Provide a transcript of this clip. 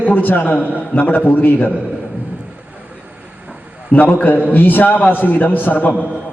കുറിച്ചാണ് നമ്മുടെ പൂർവീകർ നമുക്ക് ഈശാവാസ്യമിദം സർവം.